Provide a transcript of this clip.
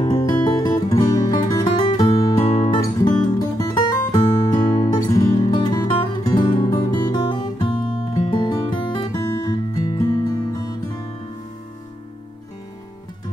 (no speech)